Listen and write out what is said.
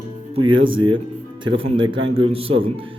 Bu yazıyı telefonun ekran görüntüsü alın.